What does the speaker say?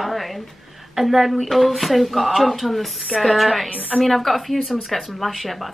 And then we also got jumped on the skirt train. I mean, I've got a few summer skirts from last year, but I